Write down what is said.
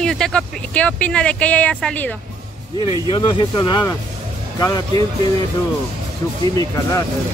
¿Y usted qué opina de que ella haya salido? Mire, yo no siento nada. Cada quien tiene su química láser.